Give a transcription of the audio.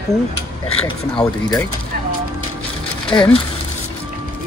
Cool. Echt gek van oude 3D. En